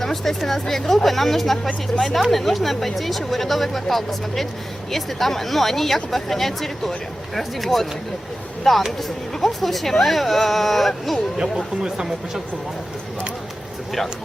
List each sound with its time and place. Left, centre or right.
0.0 s speech: centre
11.5 s speech: centre